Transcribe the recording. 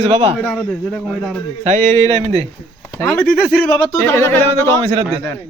বাবা। এটা আরো দে, যেটা কম এটা আরো দে। সাই, এটা আমি দে। আমি দিতেছি রে বাবা, তো এটা মধ্যে কম হয়েছে, দে।